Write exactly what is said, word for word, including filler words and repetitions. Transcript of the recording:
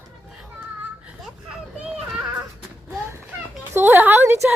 내 차례야. 내 차례. 수호야, 하은이 차.